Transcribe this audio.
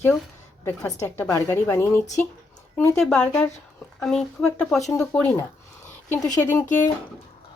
কেউ ব্রেকফাস্টে একটা বার্গারই বানিয়ে নিচ্ছি। এমনিতে বার্গার আমি খুব একটা পছন্দ করি না, কিন্তু সেদিনকে।